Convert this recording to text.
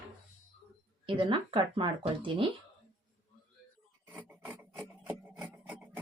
ಇದನ್ನು ಕಟ್ ಮಾಡ್ಕೊಳ್ತೀನಿ.